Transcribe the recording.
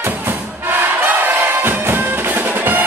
(no speech)